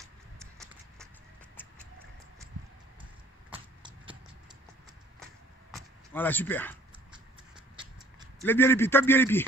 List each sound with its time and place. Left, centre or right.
3.5 s a sound: centre
6.1 s speech: centre
7.7 s horse: centre
8.4 s a man's voice: centre